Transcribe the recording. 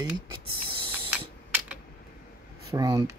Front.